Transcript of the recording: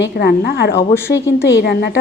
রান্না। আর অবশ্যই কিন্তু এই রান্নাটা।